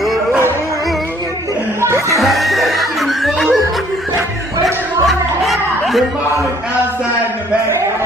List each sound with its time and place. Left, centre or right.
1.8 s music: right
2.1 s snicker: centre
5.0 s music: centre